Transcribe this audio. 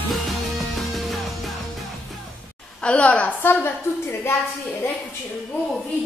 Allora, salve a tutti ragazzi ed eccoci nel nuovo video.